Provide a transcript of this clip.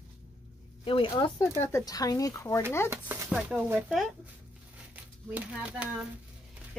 And we also got the tiny coordinates that go with it. We have them.